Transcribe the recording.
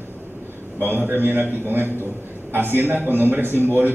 Vamos a terminar aquí con esto. Haciendas con nombres simbólicos.